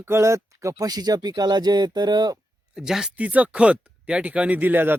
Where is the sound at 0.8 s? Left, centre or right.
Right.